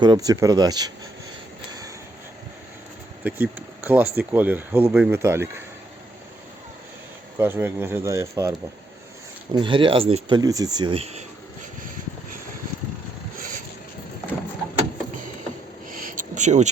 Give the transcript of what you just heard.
Коробці передач. Такий класний колір, голубий металік. Покажу, як виглядає фарба. Він грязний, в пилюці цілий. Обшивочка.